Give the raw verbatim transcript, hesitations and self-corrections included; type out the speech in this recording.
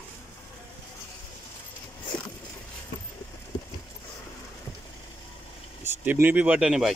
Stepney भी button है भाई।